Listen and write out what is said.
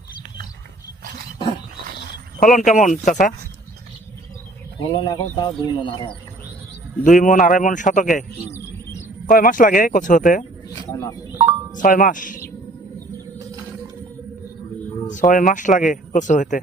ফলন কেমন চাচা? ফলন এখন তাও 2 মণ আড়াই। 2 মণ 2.5 মণ শতকে। কয় মাস লাগে কচু হতে? 6 মাস। 6 মাস। 6 মাস লাগে কচু হইতে।